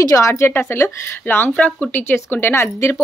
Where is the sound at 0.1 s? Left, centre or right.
Left.